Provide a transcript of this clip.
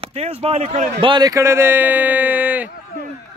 تیز بال کړی دی. بال کړی دی.